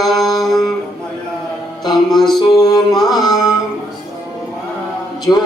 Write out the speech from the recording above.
తమసో మా.